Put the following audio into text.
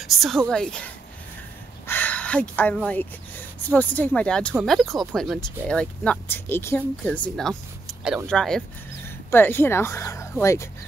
So like, I'm like supposed to take my dad to a medical appointment today. Like, not take him because, you know, I don't drive, but you know, like